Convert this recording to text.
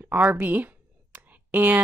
RB. And